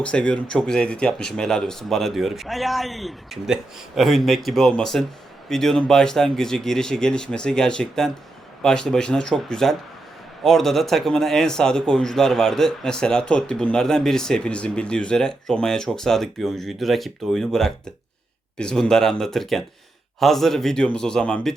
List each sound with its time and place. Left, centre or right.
0.0 s speech: centre